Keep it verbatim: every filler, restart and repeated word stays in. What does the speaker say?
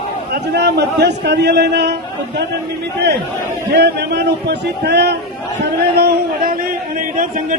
આજના મધ્યસ્થ કાર્યાલયના ઉદ્ઘાટન નિમિત્તે જે મહેમાન ઉપસ્થિત થયા, સર્વેનો હું વડાલી અને ઈડર સંગઠન.